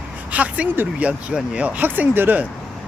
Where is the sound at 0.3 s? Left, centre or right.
Right.